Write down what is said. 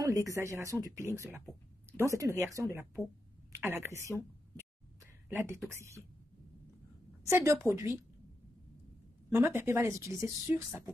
L'exagération du peeling sur la peau. Donc, c'est une réaction de la peau à l'agression, la détoxifier. Ces deux produits, Maman Pépé va les utiliser sur sa peau.